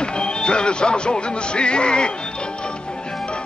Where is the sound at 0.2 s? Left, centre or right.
Left.